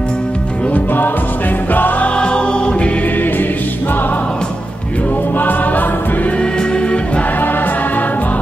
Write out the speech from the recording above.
Lupausten kaunis maa, Jumalan pyhä maa.